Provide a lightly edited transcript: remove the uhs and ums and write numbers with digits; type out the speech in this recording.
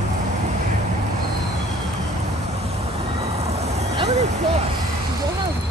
I was sure.